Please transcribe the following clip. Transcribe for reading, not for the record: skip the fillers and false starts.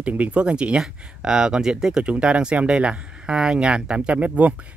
Tỉnh Bình Phước anh chị nhé. Còn diện tích của chúng ta đang xem đây là 2.800 m2.